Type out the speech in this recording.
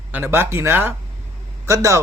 અને બાકીના કદાવર.